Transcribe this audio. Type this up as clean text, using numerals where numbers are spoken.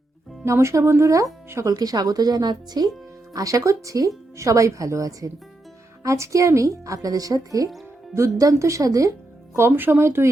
নমস্কার বন্ধুরা, সকলকে স্বাগত জানাচ্ছি। আশা করছি সবাই ভালো আছেন। আজকে আমি আপনাদের সাথে দুর্দান্ত স্বাদের কম সময় তৈরি।